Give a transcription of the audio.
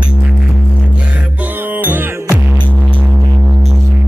É bom.